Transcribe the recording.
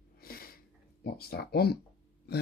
What's that one?